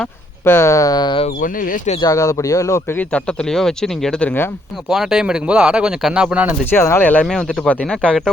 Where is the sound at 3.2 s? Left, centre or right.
Centre.